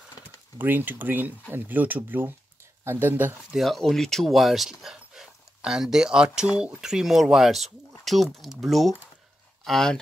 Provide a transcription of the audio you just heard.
Green to green and blue to blue, and then there are only two wires, and there are 2-3 more wires, two blue and